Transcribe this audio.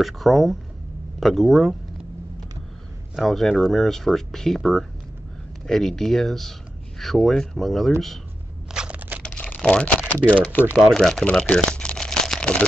Chrome, Paguro, Alexander Ramirez first paper, Eddie Diaz, Choi, among others. All right, should be our first autograph coming up here of the